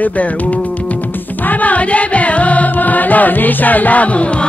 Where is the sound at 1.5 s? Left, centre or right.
Left.